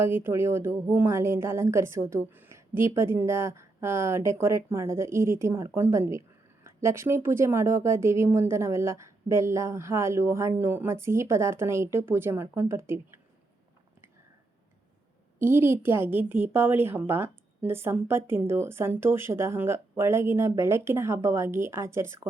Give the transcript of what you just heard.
ತೊಳೆಯೋದು, ಹೂಮಾಲೆಯಿಂದ ಅಲಂಕರಿಸೋದು, ದೀಪದಿಂದ ಡೆಕೋರೇಟ್ ಮಾಡೋದು, ಈ ರೀತಿ ಮಾಡ್ಕೊಂಡು ಬಂದ್ವಿ. ಲಕ್ಷ್ಮೀ ಪೂಜೆ ಮಾಡುವಾಗ ದೇವಿ ಮುಂದೆ ನಾವೆಲ್ಲ ಬೆಲ್ಲ, ಹಾಲು, ಹಣ್ಣು ಮತ್ತು ಸಿಹಿ ಪದಾರ್ಥನ ಇಟ್ಟು ಪೂಜೆ ಮಾಡ್ಕೊಂಡು ಬರ್ತೀವಿ. ಈ ರೀತಿಯಾಗಿ ದೀಪಾವಳಿ ಹಬ್ಬ ಒಂದು ಸಂಪತ್ತಿಂದು, ಸಂತೋಷದ, ಹಂಗೆ ಒಳಗಿನ ಬೆಳಕಿನ ಹಬ್ಬವಾಗಿ ಆಚರಿಸ್ಕೊಂಡು.